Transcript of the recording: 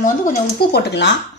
நம்ம வந்து கொஞ்சம் உப்பு போட்டுக்கலாம்.